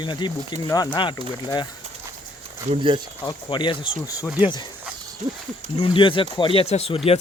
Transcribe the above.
નથી, બુકિંગ ના હતું એટલે ઢૂંઢીએ છે. હવે ખોડિયા છે, શોધીએ છે, ઢૂંઢીએ છે, ખોડિયા છે, શોધીએ.